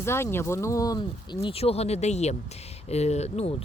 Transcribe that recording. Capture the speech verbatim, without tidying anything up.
Воно нічого не дає. Е, Ну,